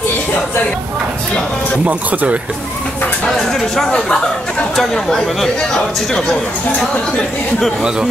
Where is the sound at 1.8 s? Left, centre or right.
Right.